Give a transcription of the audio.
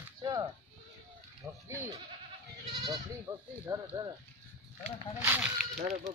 اچھا۔ بکری، بکری، بکری، دھر، دھر۔ دھر۔